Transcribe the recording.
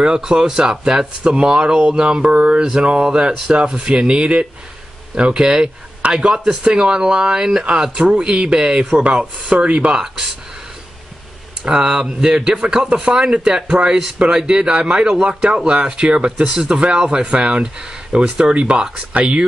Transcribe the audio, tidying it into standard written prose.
Real close up. That's the model numbers and all that stuff if you need it. Okay. I got this thing online through eBay for about 30 bucks. They're difficult to find at that price, but I might have lucked out last year, but this is the valve I found. It was 30 bucks. I